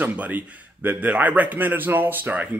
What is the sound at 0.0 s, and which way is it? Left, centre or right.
Speech, right.